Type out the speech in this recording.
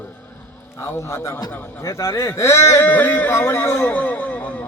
આવો માતા બોલો. જે તારે. એ ઢોલી પાવડીઓ.